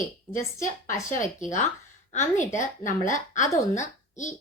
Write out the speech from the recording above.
Just പശ വയ്ക്കുക. എന്നിട്ട് നമ്മൾ അതൊന്ന് ഈ